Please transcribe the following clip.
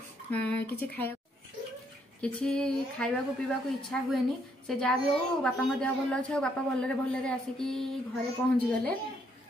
କିଛି ଖାଇବାକୁ ପିଇବାକୁ ଇଚ୍ଛା ହୁଏନି। ସେ ଯାହା ବି ହଉ, ବାପାଙ୍କ ଦେହ ଭଲ ଅଛି ଆଉ ବାପା ଭଲରେ ଭଲରେ ଆସିକି ଘରେ ପହଞ୍ଚିଗଲେ।